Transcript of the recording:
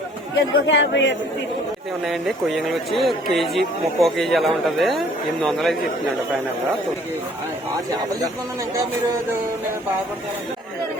ఎందుకు 50. అయితే ఉన్నాయండి కొయ్యంగులు వచ్చి కేజీ 30 కేజీ ఎలా ఉంటది, 800 అయితే చెప్తున్నాడు ఫైనల్ గా. ఇంకా మీరు బాధపడతారు.